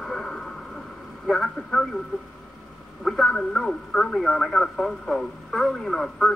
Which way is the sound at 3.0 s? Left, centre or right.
Centre.